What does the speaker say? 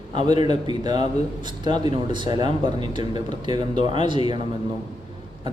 അവരുടെ പിതാവ് ഉസ്താദിനോട് സലാം പറഞ്ഞിട്ടുണ്ട്, പ്രത്യേകം ദുആ ചെയ്യണമെന്നും.